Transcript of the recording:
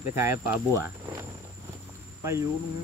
ไปถ่ายป่าบัว ไปอยู่